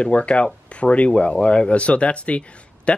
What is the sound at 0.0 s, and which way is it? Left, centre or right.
Speech, left.